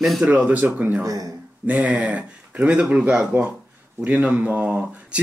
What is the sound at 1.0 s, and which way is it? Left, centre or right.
Speech, right.